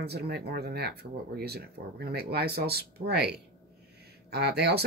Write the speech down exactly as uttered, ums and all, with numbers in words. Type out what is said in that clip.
It'll make more than that for what we're using it for. We're gonna make Lysol spray. Uh, they also